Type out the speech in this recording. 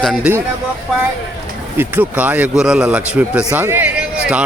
అండి. ఇట్లు కాయగూరల లక్ష్మీప్రసాద్ స్టార్.